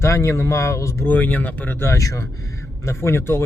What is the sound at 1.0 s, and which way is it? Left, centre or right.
Speech, left.